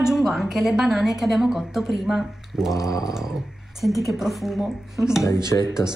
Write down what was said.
Aggiungo anche le banane che abbiamo cotto prima. Wow. Senti che profumo. Sta ricetta.